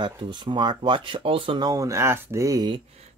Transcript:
2 smartwatch, also known as the